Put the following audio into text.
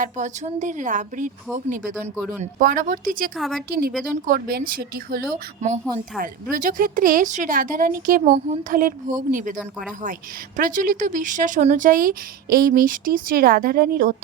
তার পছন্দের রাবড়ির ভোগ নিবেদন করুন। পরবর্তী যে খাবারটি নিবেদন করবেন সেটি হলো মোহনথাল। ব্রজক্ষেত্রে শ্রী রাধারানীকে মোহনথালের ভোগ নিবেদন করা হয়। প্রচলিত বিশ্বাস অনুযায়ী এই মিষ্টি শ্রী রাধারানীর।